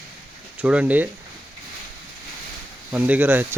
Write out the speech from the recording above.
చూడండి, మన దగ్గర.